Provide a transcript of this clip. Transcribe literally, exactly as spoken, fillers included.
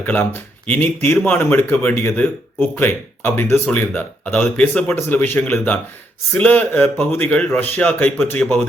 இருக்கலாம். இனி தீர்மானம் எடுக்க வேண்டியது உக்ரைன் அப்படின்னு சொல்லியிருந்தார். அதாவது பேசப்பட்ட சில விஷயங்கள் இதுதான். சில அஹ், பகுதிகள் ரஷ்யா கைப்பற்றிய பகுதி.